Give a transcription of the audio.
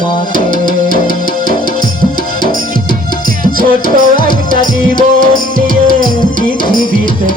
তোমাকে। ছোট্ট একটা জীবন নিয়ে পৃথিবীতে।